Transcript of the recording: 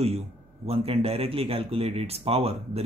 One can directly calculate its power. The